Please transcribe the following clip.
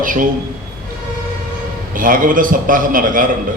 വർഷവും ഭാഗവത സപ്താഹം നടക്കാറുണ്ട്.